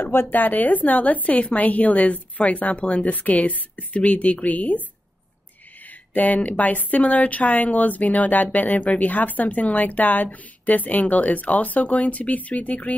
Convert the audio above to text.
What that is, now let's say if my heel is, for example, in this case, 3 degrees, then by similar triangles, we know that whenever we have something like that, this angle is also going to be 3 degrees.